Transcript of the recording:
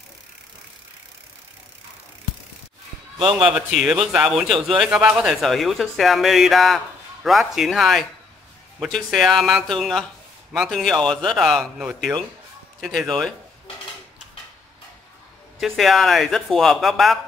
Vâng, và chỉ với mức giá 4,5 triệu các bác có thể sở hữu chiếc xe Merida Rat 92, một chiếc xe mang thương hiệu rất là nổi tiếng trên thế giới. Chiếc xe này rất phù hợp các bác.